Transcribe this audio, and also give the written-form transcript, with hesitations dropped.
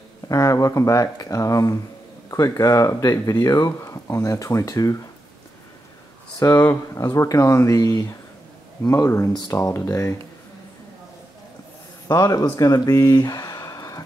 Alright, welcome back. Quick update video on the F-22. So I was working on the motor install today. Thought it was going to be